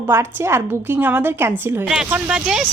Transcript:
বাড়ছে আর বুকিং আমাদের ক্যান্সেল হয়ে গেছে। এখন বাজে।